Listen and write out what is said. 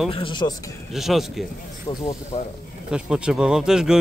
Rzeszowskie. Rzeszowskie. 100 zł para. Ktoś potrzebował też.